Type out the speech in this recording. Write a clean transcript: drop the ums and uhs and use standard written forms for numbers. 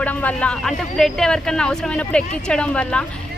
వల్ల, అంటే బ్లడ్ ఎవరికన్నా అవసరమైనప్పుడు ఎక్కించడం వల్ల.